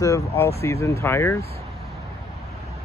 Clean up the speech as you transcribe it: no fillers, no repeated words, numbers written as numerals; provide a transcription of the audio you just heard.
All-season tires.